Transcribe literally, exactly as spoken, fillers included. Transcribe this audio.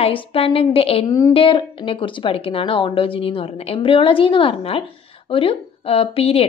Life സ്പാനിന്റെ എൻറ്റയറിനെ കുറിച്ച് പഠിക്കുന്നതാണ് ഓണ്ടോജിനി എന്ന് പറയുന്നത്. എംബ്രിയോളജി എന്ന് പറഞ്ഞാൽ ഒരു പീരിയഡ്.